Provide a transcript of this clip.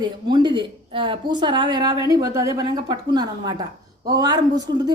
మొండిది పూస రావే రావే అని వద్దు అదే పనంగా పట్టుకున్నాను అనమాట. ఒక వారం పూసుకుంటుంది.